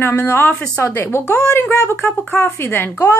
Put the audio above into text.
I'm in the office all day. Well, go out and grab a cup of coffee then. Go out.